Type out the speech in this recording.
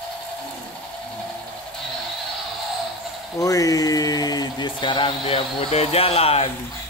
Wih, dia sekarang dia mode jalan.